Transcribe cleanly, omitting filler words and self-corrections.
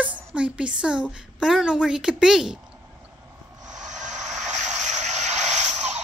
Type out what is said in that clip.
Might be so, but I don't know where he could be.